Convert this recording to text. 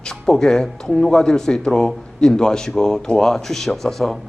축복의 통로가 될 수 있도록 인도하시고 도와주시옵소서.